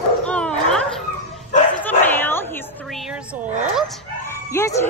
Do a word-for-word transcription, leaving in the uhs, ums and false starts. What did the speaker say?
Aw, this is a male. He's three years old. Yes,